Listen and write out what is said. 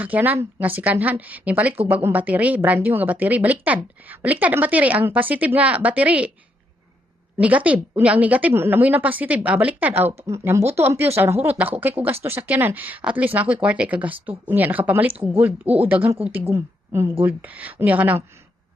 Sakyanan nga sikanhan, nipalit kog bag-ong battery, brand new nga battery, baliktad. Baliktad ang battery, ang positive nga battery negative. Unya ang negative namoy na positive, baliktad, nambuto ang fuse, nahurot, dako kay ko gasto sakyanan. At least na ako'y kwarta ka gasto. Unya nakapamalit ko gold. Oo, daghan kog tigom. Gold. Unya kanang.